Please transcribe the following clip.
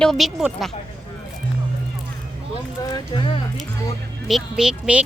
ดูบิ๊กบุตรนะ บิ๊กบิ๊กบิ๊ก